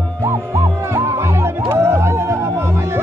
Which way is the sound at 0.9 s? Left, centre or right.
Right.